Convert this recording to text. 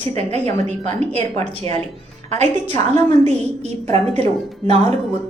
ఖచ్చితంగా యమదీపాన్ని ఏర్పాటు చేయాలి. అయితే చాలామంది ఈ ప్రమిదలో 4